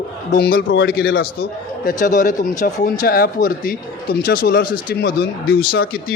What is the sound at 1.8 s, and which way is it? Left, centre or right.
A man's voice, left.